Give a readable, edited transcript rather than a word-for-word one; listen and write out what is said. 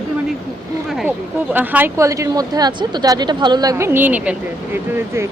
মানে খুব খুব হাই কোয়ালিটির মধ্যে আছে, তো যার যেটা ভালো লাগবে নিয়ে নেবেন। এটার যে।